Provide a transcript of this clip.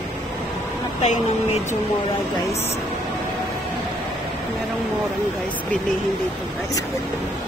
Hanap tayo ng medyo mura, guys. Merong murang, guys, bilihin dito, guys.